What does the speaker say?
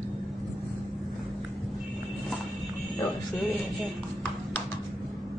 水里去。